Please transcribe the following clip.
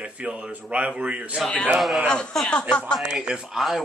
I feel there's a rivalry or something. No. Yeah. If I